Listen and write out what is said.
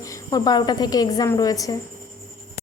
ওর 12টা থেকে এক্সাম রয়েছে।